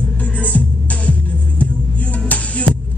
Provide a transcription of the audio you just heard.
Be that super bumping, and for you, you, you.